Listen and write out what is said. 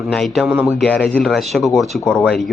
Night ആകുമ്പോൾ നമുക്ക് ഗ്യാരേജിൽ റഷൊക്കെ കുറച്ച് കുറവായിരിക്കും.